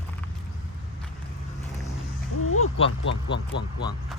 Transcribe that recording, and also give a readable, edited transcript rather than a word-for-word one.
โอ้กว้างกว้างกว้างกว้างกว้าง